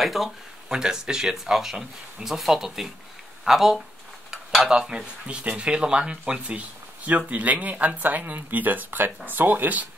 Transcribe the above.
Weiter und das ist jetzt auch schon unser Vorderding. Aber da darf man jetzt nicht den Fehler machen und sich hier die Länge anzeichnen, wie das Brett so ist.